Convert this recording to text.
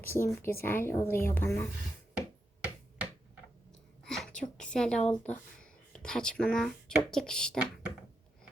Bakayım, güzel oluyor bana. Çok güzel oldu. Bu taç bana çok yakıştı.